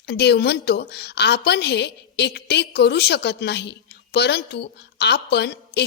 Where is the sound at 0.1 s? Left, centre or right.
Left.